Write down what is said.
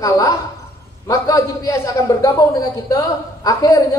Kalah, maka GPS akan bergabung dengan kita. Akhirnya.